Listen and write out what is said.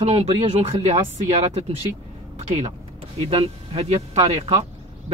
l'embrayage ونخليها السيارة تتمشي ثقيلة. إذا هذه الطريقة.